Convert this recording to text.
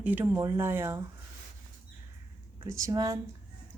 이름 몰라요. 그렇지만.